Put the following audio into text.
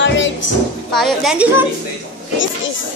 Orange. Fire. Then this one? This is.